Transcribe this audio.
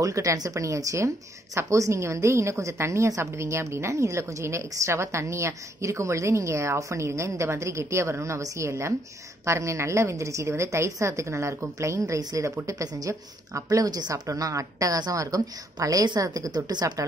பவுலுக்கு ட்ரான்ஸ்ஃபர் பண்ணியாச்சு. சப்போஸ் நீங்கள் வந்து இன்னும் கொஞ்சம் தண்ணியாக சாப்பிடுவீங்க அப்படின்னா இதில் கொஞ்சம் இன்னும் எக்ஸ்ட்ராவாக தண்ணியாக இருக்கும் பொழுதே நீங்கள் ஆஃப் பண்ணிடுங்க. இந்த மாதிரி கெட்டியாக வரணும்னு அவசியம் இல்லை. பாருங்கள், நல்லா வெந்துருச்சு. இது வந்து தயிர் சாதத்துக்கு நல்லாயிருக்கும். பிளைன் ரைஸில் இதை போட்டு பிசைஞ்சு அப்பளம் வச்சு சாப்பிட்டோம்னா அட்டகாசமாக இருக்கும். பழைய சாதத்துக்கு தொட்டு சாப்பிட்டாலும்.